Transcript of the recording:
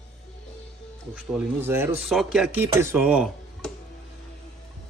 Encostou ali no zero. Só que aqui, pessoal, ó.